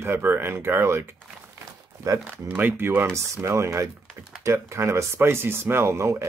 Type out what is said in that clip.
Pepper and garlic. That might be what I'm smelling. I get kind of a spicy smell, no